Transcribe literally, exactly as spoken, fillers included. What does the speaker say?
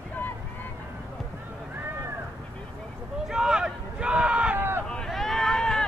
John! John!